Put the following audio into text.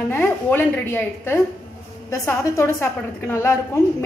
Olan ready ஆகிடுது. இந்த சாதத்தோடு சாப்பிட்றதுக்கு நல்லாயிருக்கும்.